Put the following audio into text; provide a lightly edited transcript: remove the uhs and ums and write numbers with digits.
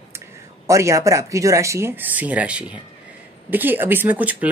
और यहाँ पर आपकी जो राशि है सिंह राशि है। देखिए अब इसमें कुछ